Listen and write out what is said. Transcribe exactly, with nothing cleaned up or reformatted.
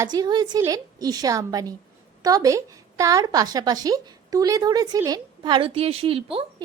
হাজির হয়েছিলেন ঈশা আম্বানি। তবে তার পাশাপাশি তুলে ধরেছিলেন ভারতীয় শিল্প।